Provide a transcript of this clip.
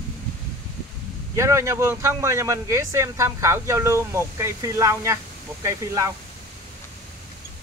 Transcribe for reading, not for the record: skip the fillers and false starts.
Dạ rồi, nhà vườn thân mời nhà mình ghé xem tham khảo giao lưu một cây phi lao nha, một cây phi lao.